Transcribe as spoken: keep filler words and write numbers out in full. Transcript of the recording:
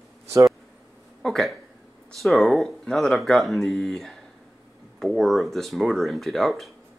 So, okay, so now that I've gotten the bore of this motor emptied out,